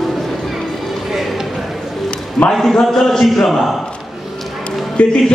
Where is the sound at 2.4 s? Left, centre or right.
Left.